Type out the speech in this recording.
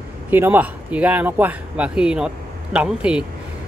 Khi nó mở thì ga nó qua, và khi nó đóng thì